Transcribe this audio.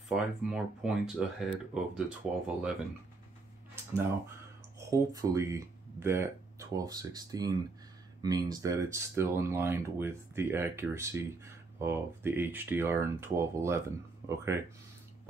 5 more points ahead of the 1211. Now, hopefully that 1216 means that it's still in line with the accuracy of the HDR in 1211, okay?